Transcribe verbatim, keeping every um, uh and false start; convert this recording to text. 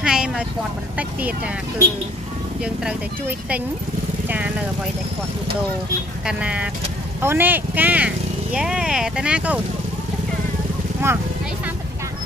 ថែមឲ្យគាត់បន្តិចទៀតចាគឺយើងត្រូវតែជួយទិញចានៅអ្វីដែលគាត់លក់ដូរកាលណាអូននេះកាយេតាណាកូនមក។